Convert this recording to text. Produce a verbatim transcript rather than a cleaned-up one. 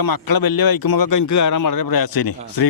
മക്കളെ വലിയ ബൈക്കുമൊക്കെ എനിക്ക് കയറാൻ വളരെ പ്രയാസേനി. സ്ത്രീ.